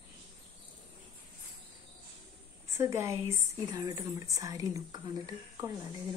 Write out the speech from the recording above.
So guys, ഇതാണ് കേട്ടോ നമ്മുടെ സാരി ലുക്ക് വന്നിട്ട്. കൊള്ളാല്ലേ? ഇതിന്.